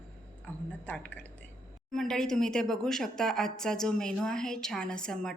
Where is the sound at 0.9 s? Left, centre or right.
Centre.